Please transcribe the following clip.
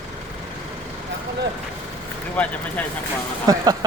นึกว่าจะไม่ใช่ช่างบอยมาทำ